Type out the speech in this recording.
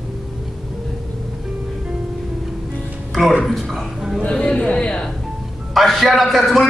Glory be to God. Hallelujah. I share that testimony.